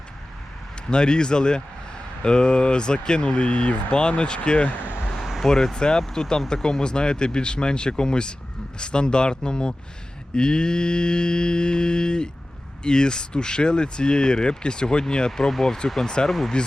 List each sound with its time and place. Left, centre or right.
0.9 s speech: left
4.2 s speech: left
5.1 s vehicle: centre
5.5 s speech: centre
15.4 s speech: centre; by 16.7 s left